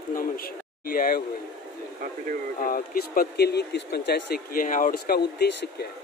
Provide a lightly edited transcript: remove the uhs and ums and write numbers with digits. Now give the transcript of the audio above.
नमस्कार। आए हुए हैं, किस पद के लिए, किस पंचायत से किए हैं और इसका उद्देश्य क्या है?